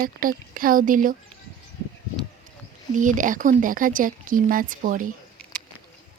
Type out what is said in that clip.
একটা খাও দিল। দিয়ে এখন দেখা যাক কী মাছ পড়ে।